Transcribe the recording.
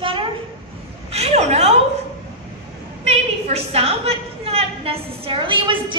Better? I don't know. Maybe for some, but not necessarily. It was